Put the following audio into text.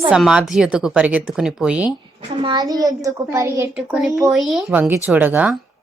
సమాధి యొద్దకు పరిగెత్తుకుని పోయి, సమాధి యొద్దకు పరిగెట్టుకుని పోయి, వంగి చూడగా.